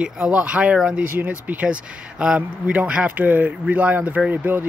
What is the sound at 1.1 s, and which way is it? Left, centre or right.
Speech, right.